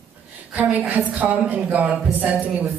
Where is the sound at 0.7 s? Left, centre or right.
Right.